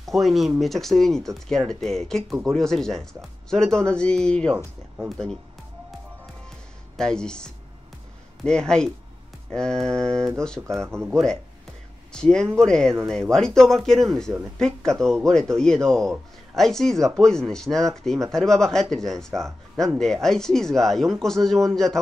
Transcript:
声にめちゃくちゃユニットつけられて、結構ご利用せるじゃないですか。それと同じ理論ですね。本当に。大事っす。で、はい。どうしようかな。このゴレ。遅延ゴレのね、割と負けるんですよね。ペッカとゴレといえど、アイスイズがポイズンで死ななくて、今タルババ流行ってるじゃないですか。なんで、アイスイズが4コスの呪文じゃ倒